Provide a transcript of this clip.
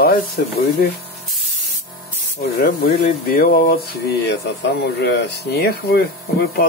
Зайцы уже были белого цвета. Там уже снег выпадал.